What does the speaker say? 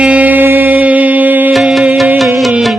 (no speech)